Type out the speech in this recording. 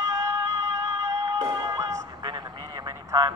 Has been in the media many times.